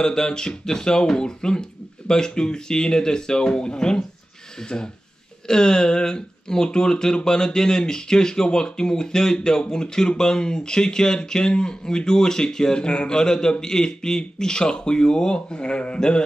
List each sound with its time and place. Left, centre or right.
0.0 s speech: centre